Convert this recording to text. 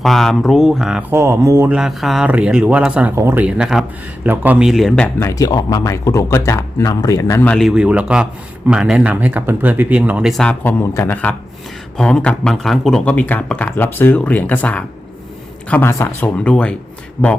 ความรู้หาข้อมูลราคาเหรียญหรือว่าลักษณะของเหรียญนะครับ แล้วก็มีเหรียญแบบไหนที่ออกมาใหม่ครูโด่งก็จะนำเหรียญนั้นมารีวิว แล้วก็มาแนะนำให้กับเพื่อนๆพี่ๆน้องๆได้ทราบข้อมูลกันนะครับ พร้อมกับบางครั้งครูโด่งก็มีการประกาศรับซื้อเหรียญกระสาบ เข้ามาสะสมด้วยบอก